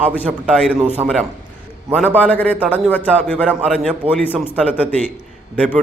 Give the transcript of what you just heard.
ആവശ്യപ്പെട്ടായിരുന്നു സമരം. വനപാലകരെ തടഞ്ഞുവച്ച വിവരം അറിഞ്ഞ് പോലീസും സ്ഥലത്തെത്തി. ഡെപ്യൂട്ടി.